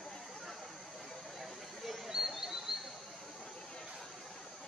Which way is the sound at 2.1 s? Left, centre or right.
Centre.